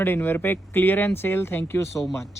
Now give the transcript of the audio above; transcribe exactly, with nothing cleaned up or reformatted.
Inwear पे clearance sale. Thank you so much.